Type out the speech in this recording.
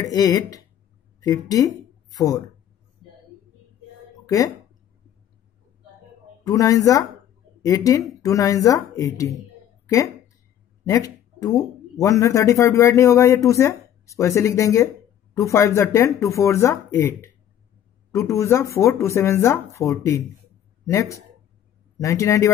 8 54। Okay, 2 9 जा 18, 2 9 जा 18। Okay, next 2 135 divide नहीं होगा ये 2 से, इसको ऐसे लिख देंगे। 2 5 जा 10, 2 4 जा 8, 2 2 जा 4, 2 7 जा 14। नेक्स्ट 99।